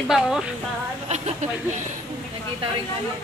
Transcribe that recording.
Ba, oh? Nakita rin kami.